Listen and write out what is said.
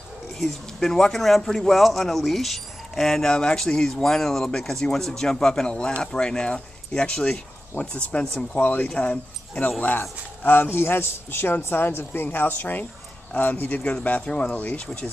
He's been walking around pretty well on a leash, and actually he's whining a little bit because he wants to jump up in a lap right now. He actually wants to spend some quality time in a lap. He has shown signs of being house trained. He did go to the bathroom on a leash, which is